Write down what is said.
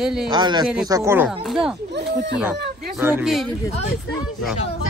A, le-a spus acolo? Da, cutia. Și o pere desfăcut. Da.